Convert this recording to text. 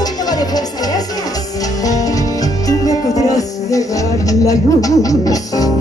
Poquito más de fuerza, gracias. Tú me podrás negar la luz.